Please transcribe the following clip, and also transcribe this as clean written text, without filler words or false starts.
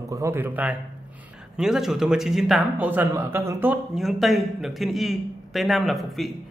Của phong thủy độc tài. Những gia chủ tuổi 1998 Mậu Dần mà ở các hướng tốt như hướng Tây được thiên y, Tây Nam là phục vị.